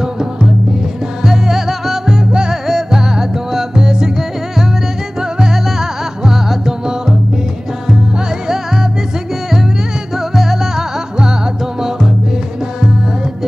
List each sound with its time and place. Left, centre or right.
1.2 s music: centre
2.0 s music: centre
10.1 s music: centre